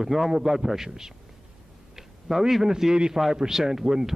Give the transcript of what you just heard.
With normal blood pressures. Now, even if the 85% wouldn't